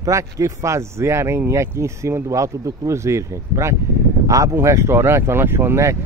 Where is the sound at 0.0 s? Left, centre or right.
Right.